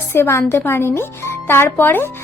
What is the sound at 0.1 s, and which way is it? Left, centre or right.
A woman's voice, left.